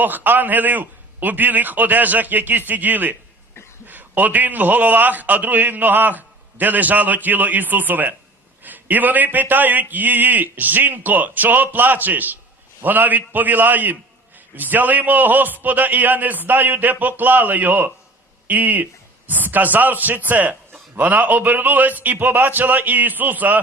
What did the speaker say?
Ангелів у білих одежах, які сиділи. Один в головах, а другий в ногах, де лежало тіло Ісусове. І вони питають її: "Жінко, чого плачеш?" Вона відповіла їм: "Взяли мого Господа, і я не знаю, де поклали його". І, сказавши це, вона обернулась і побачила Ісуса.